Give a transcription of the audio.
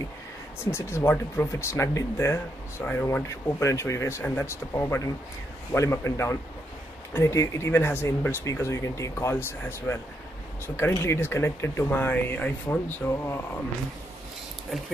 Since it is waterproof, it's snugged in there, so I don't want to open and show you guys. And that's the power button, volume up and down, and it even has an inbuilt speaker, so you can take calls as well. So currently it is connected to my iPhone. So I'll